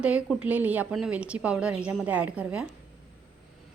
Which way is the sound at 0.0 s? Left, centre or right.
Centre.